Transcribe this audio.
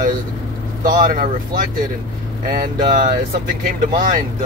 thought and I reflected, and something came to mind.